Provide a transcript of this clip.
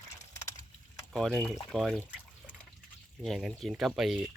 กอหนึ่งกอนี่ แย่งกันกินกับไอ้